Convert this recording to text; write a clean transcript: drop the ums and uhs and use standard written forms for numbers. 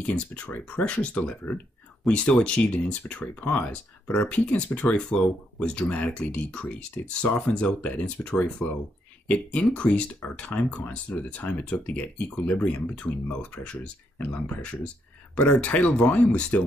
Inspiratory pressures delivered. We still achieved an inspiratory pause, but our peak inspiratory flow was dramatically decreased. It softens out that inspiratory flow. It increased our time constant, or the time it took to get equilibrium between mouth pressures and lung pressures, but our tidal volume was still